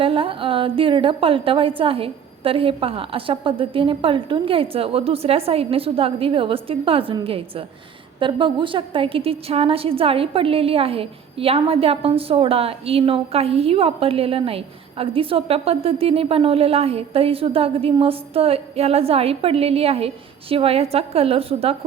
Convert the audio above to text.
आपल्याला दिरडं पलटवायचं आहे. तर हे पहा, अशा पद्धतीने पलटून घ्यायचं व दुसऱ्या साईडने सुद्धा अगदी व्यवस्थित भाजून घ्यायचं. तर बघू शकताय किती छान अशी जाळी पडलेली आहे. यामध्ये आपण सोडा, इनो काहीही वापरलेलं नाही. अगदी सोप्या पद्धतीने बनवलेलं आहे, तरीसुद्धा अगदी मस्त याला जाळी पडलेली आहे. शिवाय याचा कलरसुद्धा खूप.